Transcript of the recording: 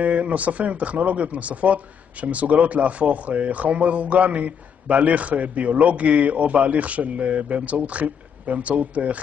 נוספים, טכנולוגיות נוספות שמסוגלות להפוך חומר אורגני בהליך ביולוגי או בהליך של באמצעות.